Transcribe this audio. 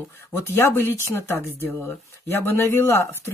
Вот я бы лично так сделала. Я бы навела в